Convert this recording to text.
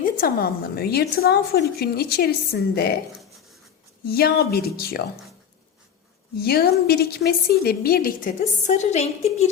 Tamamlamıyor. Yırtılan folikülün içerisinde yağ birikiyor. Yağın birikmesiyle birlikte de sarı renkli bir